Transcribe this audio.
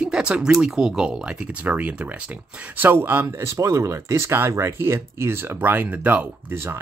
Think that's a really cool goal. I think it's very interesting. So, spoiler alert, this guy right here is a Brian Nadeau design.